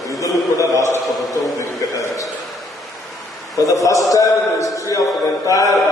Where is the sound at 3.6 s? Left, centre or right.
Left.